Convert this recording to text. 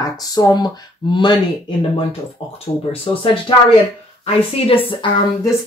Some money in the month of October. So Sagittarian, I see this, this.